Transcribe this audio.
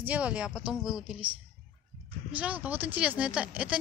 Сделали, а потом вылупились. Жалко. Вот интересно, это